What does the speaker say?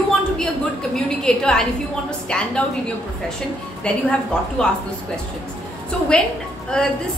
Want to be a good communicator and if you want to stand out in your profession, then you have got to ask those questions. So when this